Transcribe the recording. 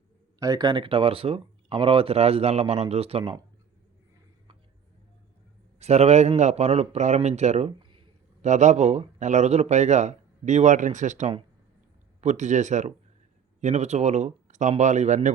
Iconic towers Amaravati రాజధానిలో మనం చూస్తున్నాం. శరవేగంగా పనులు ప్రారంభించారు. దాదాపు నెల రోజులు పైగా డీవాటరింగ్ సిస్టమ్ పూర్తి చేశారు. ఇనుప చువ్వలు, స్తంభాలు ఇవన్నీ.